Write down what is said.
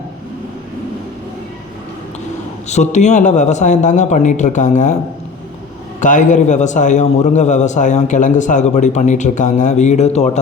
சுற்றியும் எல்லாம் விவசாயம் தாங்க பண்ணிகிட்ருக்காங்க. காய்கறி விவசாயம், முருங்கை விவசாயம், கிழங்கு சாகுபடி பண்ணிகிட்ருக்காங்க. வீடு தோட்டம்.